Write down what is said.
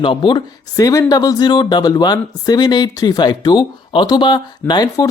নম্বর 7001178352 অথবা 94।